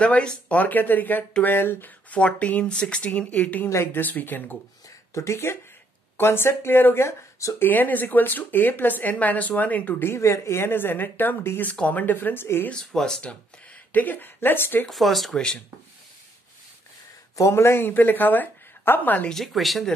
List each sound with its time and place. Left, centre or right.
0.0 s speech: centre; by 1.9 s left
2.0 s speech: centre
3.6 s speech: left
4.8 s a sound: left
6.1 s speech: left
7.5 s speech: left
12.6 s speech: centre; by 14.9 s left
14.9 s speech: centre
17.4 s speech: left
19.2 s speech: centre